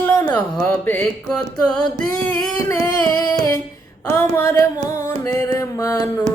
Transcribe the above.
হবে কত দিনে, আমার মনের মানুষ।